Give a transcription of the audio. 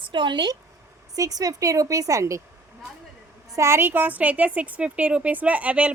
Only ₹650 అండి. Sari cost అయితే 650 రూపీస్లో అవైలబుల్.